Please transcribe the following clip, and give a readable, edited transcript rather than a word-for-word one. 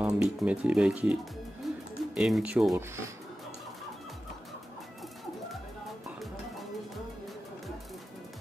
Big Mat'i belki M2 olur.